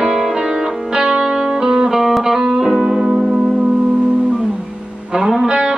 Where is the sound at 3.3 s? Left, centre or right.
Right.